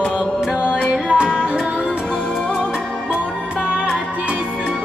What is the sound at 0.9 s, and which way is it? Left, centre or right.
Music, right.